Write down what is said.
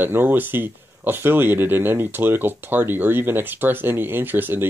Nor was he affiliated in any political party or even expressed any interest in the